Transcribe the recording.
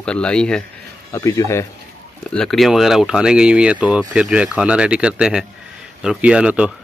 कर लाई हैं। अभी जो है लकड़ियाँ वगैरह उठाने गई हुई हैं, तो फिर जो है खाना रेडी करते हैं। रुकिया ने तो।